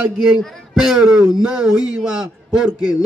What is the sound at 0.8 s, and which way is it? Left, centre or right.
A man's voice, centre.